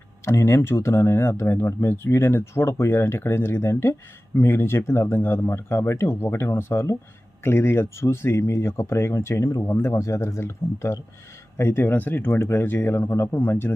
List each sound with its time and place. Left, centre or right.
0.3 s speech: left